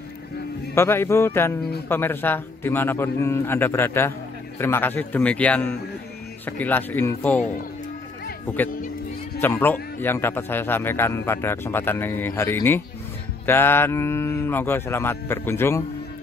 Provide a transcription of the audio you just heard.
Bapak, Ibu, dan pemirsa dimanapun Anda berada, terima kasih. Demikian sekilas info Bukit Cempluk yang dapat saya sampaikan pada kesempatan hari ini. Dan monggo selamat berkunjung.